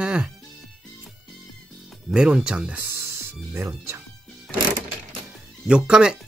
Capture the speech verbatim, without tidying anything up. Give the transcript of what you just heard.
メロンちゃんです。メロンちゃん。よっかめ。